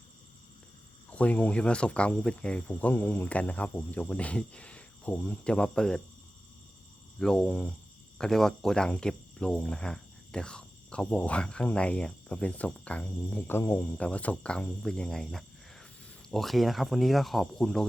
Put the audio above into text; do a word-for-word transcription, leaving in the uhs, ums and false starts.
คนงงใช่ไหมศพกลางมุ้งเป็นไง ผมก็งงเหมือนกันนะครับผมเดี๋ยววันนี้ ผมจะมาเปิด โรงเขาเรียกว่าโกดังเก็บโลงนะฮะ แต่เขาบอกว่าข้างในอ่ะมันเป็นศพกลางมุ้งผมก็งงกันว่าศพกลางมุ้งเป็นยังไงนะ โอเคนะครับ วันนี้ก็ขอบคุณโรง